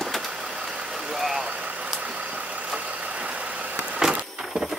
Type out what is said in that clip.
Wow.